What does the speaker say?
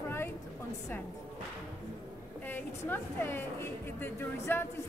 Right on sand. It's not, the result is